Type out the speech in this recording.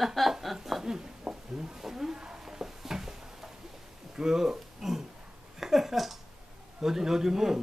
그 요즘은.